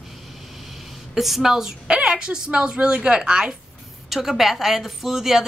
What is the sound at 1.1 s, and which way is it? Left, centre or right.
A woman's voice, centre.